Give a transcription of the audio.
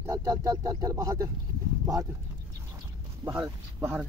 चल चल चल चल चल, बाहर चल, बाहर चल, बाहर बाहर।